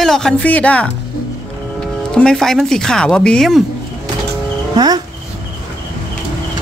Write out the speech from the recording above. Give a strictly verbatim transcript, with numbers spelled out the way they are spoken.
หรอคันฟีดอ่ะ ทำไมไฟมันสีขาวอะบีม ฮะ